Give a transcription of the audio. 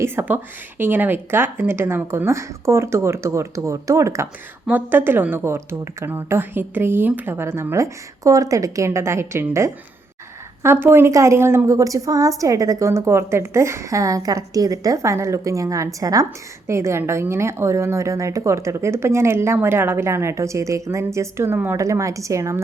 അപ്പോൾ ഇങ്ങനെ വെക്കുക. എന്നിട്ട് നമുക്കൊന്ന് കോർത്ത് കോർത്ത് കോർത്ത് കോർത്ത് കൊടുക്കാം. മൊത്തത്തിലൊന്ന് കോർത്ത് കൊടുക്കണം കേട്ടോ. ഇത്രയും ഫ്ലവർ നമ്മൾ കോർത്തെടുക്കേണ്ടതായിട്ടുണ്ട്. അപ്പോൾ ഇനി കാര്യങ്ങൾ നമുക്ക് കുറച്ച് ഫാസ്റ്റായിട്ട് ഇതൊക്കെ ഒന്ന് കോർത്തെടുത്ത് കറക്റ്റ് ചെയ്തിട്ട് ഫൈനൽ ലുക്ക് ഞാൻ കാണിച്ചു തരാം. ഇത് കണ്ടോ, ഇങ്ങനെ ഓരോന്നോരോന്നായിട്ട് കോർത്തെടുക്കുക. ഇതിപ്പോൾ ഞാൻ എല്ലാം ഒരളവിലാണ് കേട്ടോ ചെയ്തേക്കുന്നത്. ജസ്റ്റ് ഒന്ന് മോഡൽ മാറ്റി ചെയ്യണം.